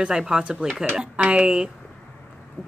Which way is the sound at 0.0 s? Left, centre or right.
Centre.